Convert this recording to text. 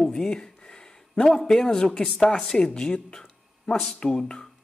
Ouvir não apenas o que está a ser dito, mas tudo.